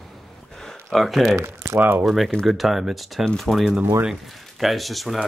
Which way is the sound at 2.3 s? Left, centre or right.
Centre.